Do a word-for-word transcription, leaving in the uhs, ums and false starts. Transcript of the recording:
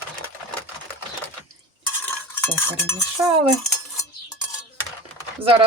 Все перемішали. Зараз.